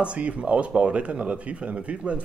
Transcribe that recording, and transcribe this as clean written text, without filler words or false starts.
Massiven Ausbau regenerativer Energiequellen.